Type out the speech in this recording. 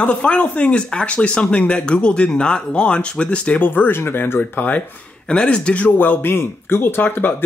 Now, the final thing is actually something that Google did not launch with the stable version of Android Pie, and that is digital well-being. Google talked about